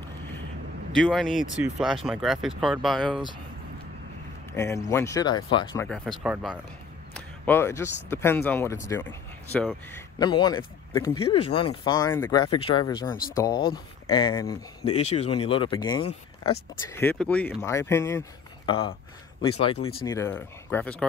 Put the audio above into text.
Do I need to flash my graphics card BIOS? And when should I flash my graphics card BIOS? Well, it just depends on what it's doing. So number one, if the computer is running fine, the graphics drivers are installed, and the issue is when you load up a game, that's typically, in my opinion, least likely to need a graphics card.